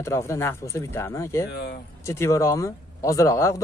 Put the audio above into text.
Atrofida naqd bo'lsa bitami, aka? Yo'q. Tevaroqmi? Ozroq, xudo.